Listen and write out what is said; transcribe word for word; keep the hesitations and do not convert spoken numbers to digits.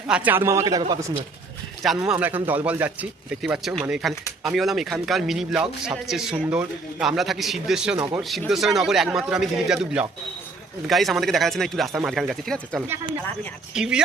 আর চাঁদ মামাকে দেখো কত সুন্দর। চাঁদ মামা, আমরা এখন দলবল যাচ্ছি, দেখতে পাচ্ছ। মানে এখানে আমি হলাম এখানকার মিনি ব্লগ সবচেয়ে সুন্দর। আমরা থাকি সিদ্ধেশ্বর নগর, সিদ্ধেশ্বর নগর একমাত্র আমি দিলীপ জাদু ব্লগ। গাইস, আমাদেরকে দেখা যাচ্ছে না, একটু রাস্তার মাঝখানে যাচ্ছি, ঠিক আছে? চলো। কি?